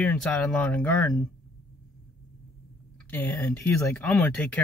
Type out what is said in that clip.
Inside of Lawn and Garden. And he's like, I'm going to take care